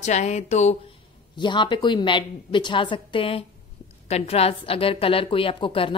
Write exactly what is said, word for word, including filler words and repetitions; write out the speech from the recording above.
चाहें तो यहाँ पे कोई मैट बिछा सकते हैं, कंट्रास्ट अगर कलर कोई आपको करना।